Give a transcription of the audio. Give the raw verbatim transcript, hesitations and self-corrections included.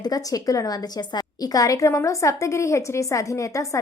చెక్కులను అందజేశారు. ఈ కార్యక్రమంలో సప్తగిరి హెచరీస్ అధినేత.